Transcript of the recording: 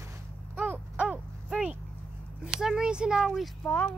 Oh, 3. For some reason I always fall.